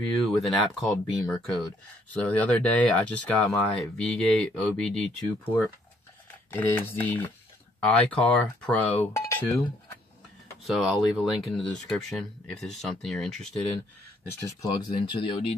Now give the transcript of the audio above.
With an app called BimmerCode. So the other day I just got my Vgate OBD2 port. It is the iCar Pro 2. So I'll leave a link in the description if this is something you're interested in. This just plugs into the